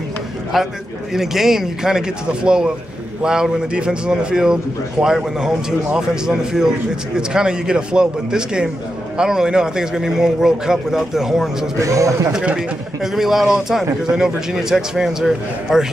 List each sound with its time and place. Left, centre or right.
0.5 s speech: centre
11.8 s a man's voice: right
12.3 s speech: centre